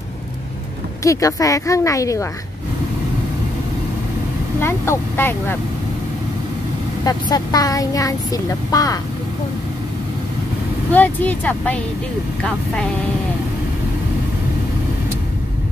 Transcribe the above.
กินกาแฟข้างในดีกว่า ร้านตกแต่งแบบสไตล์งานศิลปะทุกคน เพื่อที่จะไปดื่มกาแฟ